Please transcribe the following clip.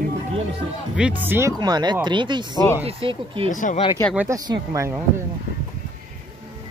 25, mano, é 35. 25 quilos. Essa vara aqui aguenta 5, mas vamos ver, né?